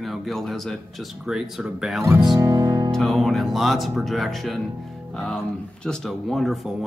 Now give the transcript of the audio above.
Guild has that just great sort of balanced tone and lots of projection. Just a wonderful,